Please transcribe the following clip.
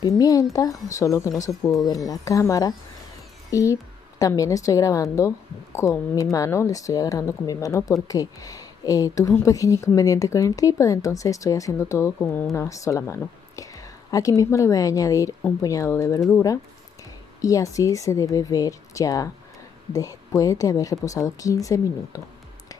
Pimienta, solo que no se pudo ver en la cámara. Y también estoy grabando con mi mano, le estoy agarrando con mi mano porque tuve un pequeño inconveniente con el trípode, entonces estoy haciendo todo con una sola mano. Aquí mismo le voy a añadir un puñado de verdura y así se debe ver ya después de haber reposado 15 minutos.